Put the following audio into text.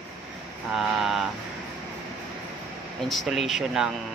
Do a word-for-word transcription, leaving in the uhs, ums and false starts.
Uh, installation ng